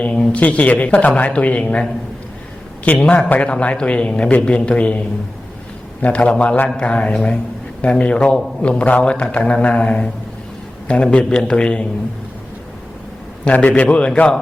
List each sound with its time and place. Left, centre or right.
0.0 s a man's voice: left
13.4 s a man's voice: left